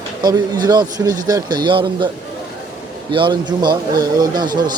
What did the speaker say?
Tabii icraat süreci derken yarın Cuma öğleden sonra.